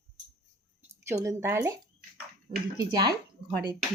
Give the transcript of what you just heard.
চলুন তাহলে ওদিকে যাই, ঘরের।